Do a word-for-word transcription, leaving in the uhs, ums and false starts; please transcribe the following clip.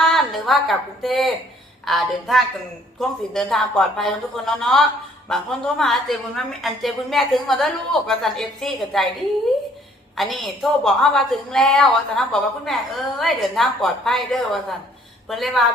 านหรือว่ากลับกรุงเทพอ่าเดินทางกันคงสิเดินทางปลอดภัยกันทุกคนแล้วเนาะบางคนโทรมาหาเจบุญแม่อันเจบุญแม่ถึงมาเด้อลูกว่าสัน FC ก็ใจดี อันนี้โทรบอกเฮาว่าถึงแล้วว่าสันเฮาบอกว่าคุณแม่เอ้ยเดินทางปลอดภัยเด้อว่าสันเพิ่นเลยว่า